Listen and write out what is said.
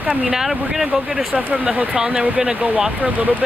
Caminar. We're gonna go get our stuff from the hotel and then we're gonna go walk for a little bit.